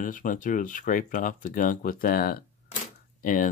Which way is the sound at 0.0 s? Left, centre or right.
Left.